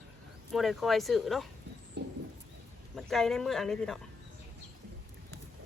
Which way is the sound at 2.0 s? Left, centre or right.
Right.